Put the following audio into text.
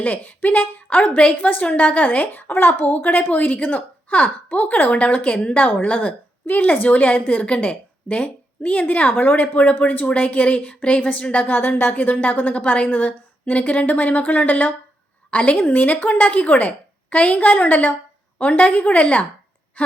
അല്ലേ? പിന്നെ അവൾ ബ്രേക്ക്ഫാസ്റ്റ് ഉണ്ടാക്കാതെ അവൾ ആ പൂക്കടയിൽ പോയിരിക്കുന്നു. ഹാ, പൂക്കട കൊണ്ട് അവൾക്ക് എന്താ ഉള്ളത്? വീട്ടിലെ ജോലി ആദ്യം തീർക്കണ്ടേ? ദേ, നീ എന്തിനാ അവളോട് എപ്പോഴെപ്പോഴും ചൂടായി കയറി ബ്രേക്ക്ഫാസ്റ്റ് ഉണ്ടാക്കുക, അതുണ്ടാക്കുക, ഇതുണ്ടാക്കും എന്നൊക്കെ പറയുന്നത്? നിനക്ക് രണ്ട് മരുമക്കളുണ്ടല്ലോ, അല്ലെങ്കിൽ നിനക്കുണ്ടാക്കിക്കൂടെ? കൈയും കാലുണ്ടല്ലോ, ഉണ്ടാക്കിക്കൂടെ എല്ലാം?